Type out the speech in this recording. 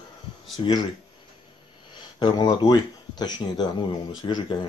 Свежий, молодой, точнее, да, ну и он и свежий, конечно.